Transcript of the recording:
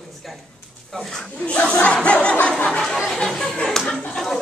Skank. Come.